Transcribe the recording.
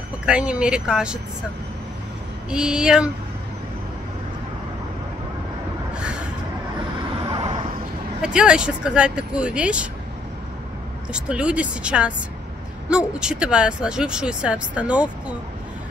По крайней мере, кажется. И хотела еще сказать такую вещь, что люди сейчас, ну, учитывая сложившуюся обстановку,